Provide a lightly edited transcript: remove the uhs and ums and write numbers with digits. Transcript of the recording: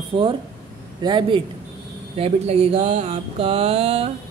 For rabbit, rabbit लगेगा आपका।